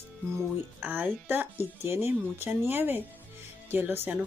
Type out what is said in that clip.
Muy alta y tiene mucha nieve. Y el océano.